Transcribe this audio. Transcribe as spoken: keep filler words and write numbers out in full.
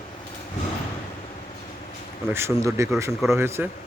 অনেক সুন্দর ডেকোরেশন করা হয়েছে।